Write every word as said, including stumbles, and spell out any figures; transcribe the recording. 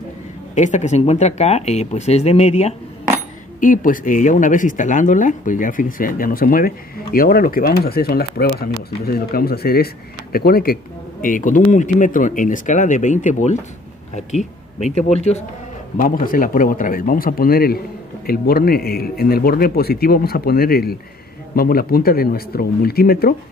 Esta que se encuentra acá, eh, pues es de media. Y pues eh, ya una vez instalándola, pues ya fíjense, ya no se mueve. Y ahora lo que vamos a hacer son las pruebas, amigos. Entonces lo que vamos a hacer es, recuerden que eh, con un multímetro en escala de veinte volts, aquí, veinte voltios, vamos a hacer la prueba otra vez. Vamos a poner el, el borne, el, en el borne positivo vamos a poner el, vamos, la punta de nuestro multímetro.